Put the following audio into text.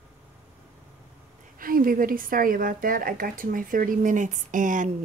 Hi everybody, sorry about that. I got to my 30 minutes and